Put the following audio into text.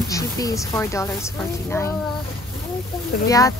Chippy is $4.49.